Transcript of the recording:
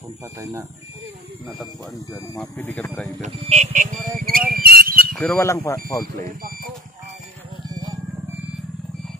Kung patay na natagpuan dyan, mga pedicab driver. Pero walang foul play.